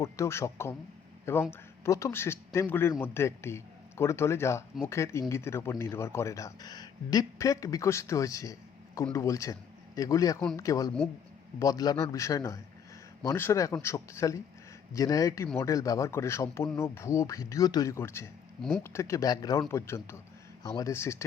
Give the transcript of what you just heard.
করতেও সক্ষম এবং প্রথম সিস্টেমগুলির মধ্যে একটি করে তোলে যা মুখের ইঙ্গিতের ওপর নির্ভর করে না। ডিপফেক বিকশিত হয়েছে, কুন্ডু বলছেন। এগুলি এখন কেবল মুখ বদলানোর বিষয় নয়। মানুষেরা এখন শক্তিশালী জেনারেটিভ মডেল ব্যবহার করে সম্পূর্ণ ভুয়ো ভিডিও তৈরি করছে, মুখ থেকে ব্যাকগ্রাউন্ড পর্যন্ত। আমাদের সিস্টেম।